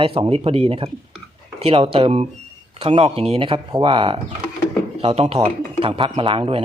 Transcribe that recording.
2 ลิตรพอดีนะครับ ที่เราเติมข้างนอกอย่างนี้นะครับ เพราะว่า เราต้องถอดถังพักมาล้างด้วย